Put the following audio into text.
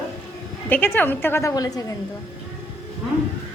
দেখেছো, মিথ্যা কথা বলেছে কিন্তু।